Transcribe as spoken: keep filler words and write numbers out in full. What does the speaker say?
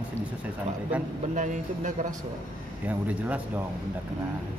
Bisa saya sampaikan. Bendanya itu benda keras, Pak? Ya udah jelas dong, benda keras.